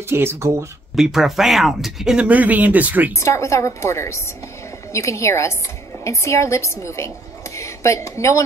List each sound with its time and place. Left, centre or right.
0.1 s speech: right
0.9 s speech: centre
2.1 s speech: centre
3.2 s a woman's voice: left